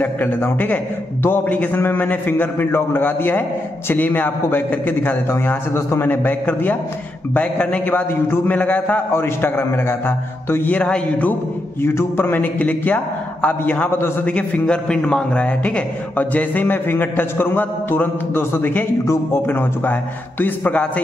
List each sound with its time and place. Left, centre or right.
0.0 s a man's voice: left
9.1 s a man's voice: left
10.7 s a man's voice: centre
11.8 s a man's voice: left
14.2 s a man's voice: centre